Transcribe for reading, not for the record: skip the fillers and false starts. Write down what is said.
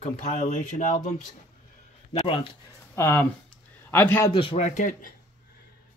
Compilation albums. Now front. I've had this record.